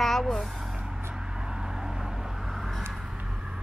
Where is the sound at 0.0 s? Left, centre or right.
Centre.